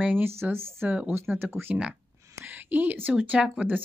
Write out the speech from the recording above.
С устната кухина. И се очаква да се